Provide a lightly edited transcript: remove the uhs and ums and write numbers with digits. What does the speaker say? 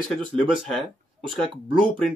का जो सिलेबस है उसका एक ब्लूप्रिंट।